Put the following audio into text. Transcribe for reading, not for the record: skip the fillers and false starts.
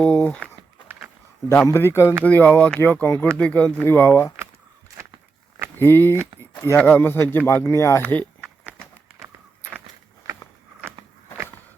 डांबरीकरण तरी व्हावा किंवा काँक्रिटीकरण तरी व्हावा, ही या ग्रामस्थांची मागणी आहे.